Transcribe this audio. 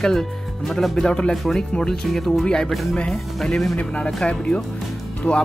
मतलब without electronic model चाहिए तो वो भी आई बटन में है, पहले भी मैंने बना रखा है वीडियो, तो आप।